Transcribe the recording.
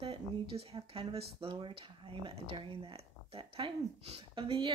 that you just have kind of a slower time during that time of the year.